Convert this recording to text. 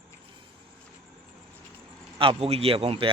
આ પૂગી ગયા પંપે.